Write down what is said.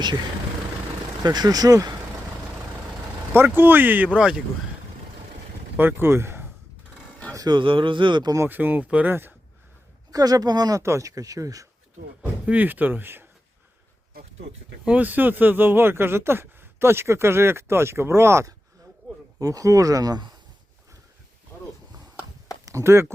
Так що що? Паркуй її, братику. Паркуй. Все, загрузили по максимуму вперед. Каже, погана тачка, чуєш? Хто? Вікторович. А хто це такий? Ось це завгар, каже, та тачка, каже, як тачка, брат. Ухожена. То як.